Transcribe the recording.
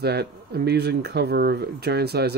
That amazing cover of Giant Size.